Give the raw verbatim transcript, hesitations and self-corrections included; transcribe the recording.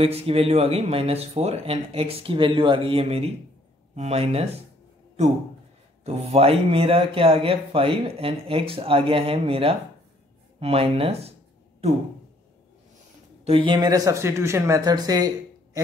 X की value आ गई minus four and x की वैल्यू आ गई है मेरी माइनस टू। तो y मेरा क्या आ गया five and x आ गया है मेरा माइनस टू। तो ये मेरा सब्स्टिट्यूशन मेथड से।